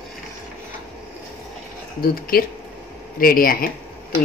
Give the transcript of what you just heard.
दूध खीर रेडी आहे.